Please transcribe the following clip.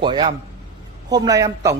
Của em. Hôm nay em tổng.